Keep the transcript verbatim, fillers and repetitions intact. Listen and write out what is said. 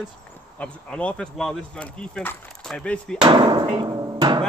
On offense while this is on defense, and basically I can take